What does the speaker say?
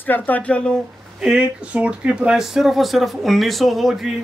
करता चलूं, एक सूट की प्राइस सिर्फ और सिर्फ 1900 होगी।